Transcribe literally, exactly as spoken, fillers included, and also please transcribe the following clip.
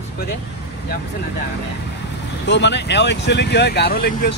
Kode ya kusa nada agane. তো মানে এওঁ একচুৱেলি কি হয়, গাৰো লেংগুৱেজ।